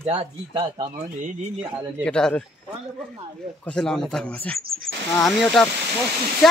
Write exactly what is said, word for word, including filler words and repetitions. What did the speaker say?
केटाहरू कसरी लाउन थाल्नु भएको छ। हामी एउटा।